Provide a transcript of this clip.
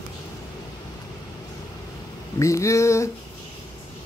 Mille.